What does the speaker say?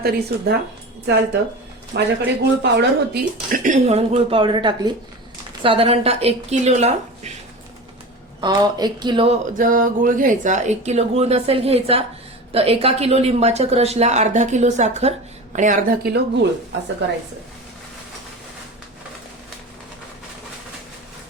तरी सुद्धा चालतं. माझ्याकडे गूळ पावडर होती म्हणून गूळ पावडर टाकली. साधारणतः 1 किलोला 1 किलो जर गूळ घ्यायचा, 1 किलो गूळ नसेल घ्यायचा तर 1 किलो लिंबाच्या क्रशला अर्धा किलो साखर आणि अर्धा किलो गूळ असं करायचं.